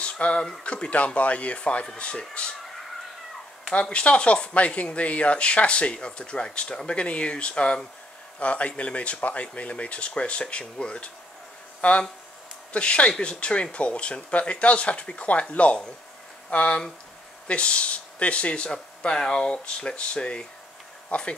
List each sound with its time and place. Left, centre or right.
0.0 s speech: left
3.9 s speech: left
11.8 s speech: left